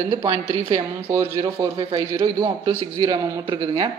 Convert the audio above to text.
வந்து 0.35 mm, 40, 45, 50, இதுவும் up to 60 mm இருக்குதுங்க.